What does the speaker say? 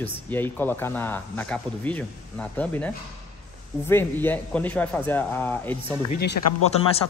E aí colocar na capa do vídeo, na thumb, né? O vermelho, quando a gente vai fazer a edição do vídeo, a gente acaba botando mais